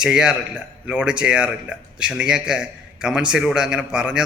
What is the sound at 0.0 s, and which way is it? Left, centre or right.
A man's voice, centre.